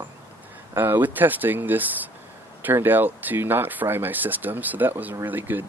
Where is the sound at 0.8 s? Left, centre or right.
Right.